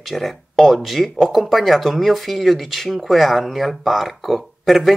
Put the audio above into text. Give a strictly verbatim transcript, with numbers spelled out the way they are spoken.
Oggi ho accompagnato mio figlio di cinque anni al parco. Per